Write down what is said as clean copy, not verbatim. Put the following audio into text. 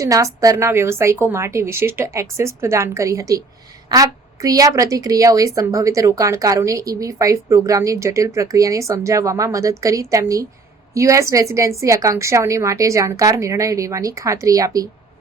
ના સ્તરના વ્યવસાયિકો માટે વિશિષ્ટ એક્સેસ પ્રદાન કરી હતી. આ ક્રિયા પ્રતિક્રિયાઓએ સંભવિત રોકાણકારોને EB-5 પ્રોગ્રામની જટિલ પ્રક્રિયાને સમજાવવામાં મદદ કરી, તેમની યુએસ રેસિડેન્સી આકાંક્ષાઓને માટે જાણકાર નિર્ણય લેવાની ખાતરી આપી.